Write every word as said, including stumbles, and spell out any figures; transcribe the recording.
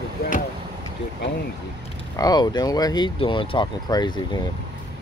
The guy that owns it. Oh, then what he doing talking crazy then?